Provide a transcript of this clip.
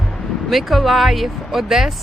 Миколаїв, Одеса.